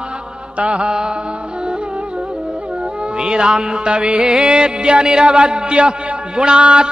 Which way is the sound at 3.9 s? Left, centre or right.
Right.